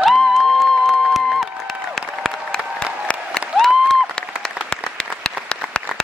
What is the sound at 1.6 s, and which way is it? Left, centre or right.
Applause, centre.